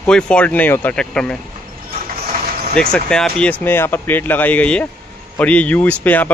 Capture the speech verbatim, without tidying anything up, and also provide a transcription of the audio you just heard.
कोई फॉल्ट नहीं होता ट्रैक्टर में। देख सकते हैं आप, ये इसमें यहाँ पर प्लेट लगाई गई है और ये यू इस पर यहाँ पर।